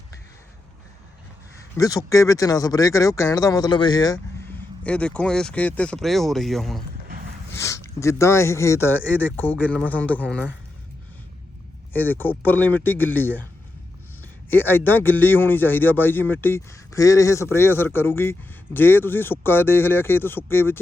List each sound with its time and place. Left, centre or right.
1.7 s speech: centre
7.5 s speech: centre
11.9 s speech: centre
14.5 s speech: centre